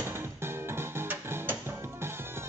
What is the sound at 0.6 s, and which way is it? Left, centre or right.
Music, right.